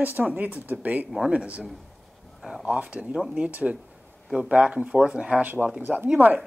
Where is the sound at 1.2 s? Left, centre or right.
Right.